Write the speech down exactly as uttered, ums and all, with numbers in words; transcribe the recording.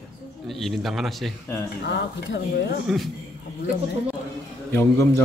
일 인당 하나씩. 아, 그렇게 하는 거예요? 아, 몰랐네. 연금.